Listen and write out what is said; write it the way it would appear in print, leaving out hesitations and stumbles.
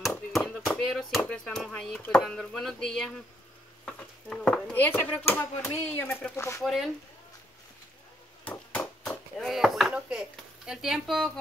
Viviendo, pero siempre estamos allí pues dando los buenos días. Él se preocupa por mí y yo me preocupo por él. Pero lo bueno que el tiempo.